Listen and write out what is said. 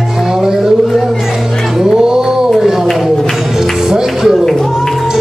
Hallelujah. Glory, hallelujah. Thank you, Lord.